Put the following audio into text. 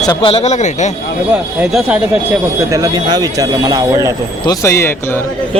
सबका अलग अलग रेट है. हे बघ, ह्याचा 750 फक्त. त्याला मी हा विचारला, मला आवडला तो. तो सही है कलर. तो.